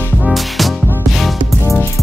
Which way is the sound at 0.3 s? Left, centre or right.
Centre.